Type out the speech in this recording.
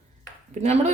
പിന്നെ നമ്മൾ